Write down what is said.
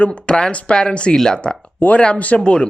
Transparency ഇല്ലാത്ത, ഒരംശം പോലും.